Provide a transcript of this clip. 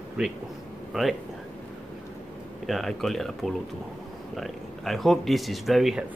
Rig, right? Yeah, I call it Apollo 2. Right. I hope this is very helpful.